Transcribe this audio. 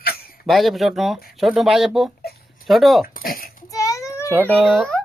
Bye చెప్పు చోటును, చోటు bye చెప్పు. చోటు, చోటు.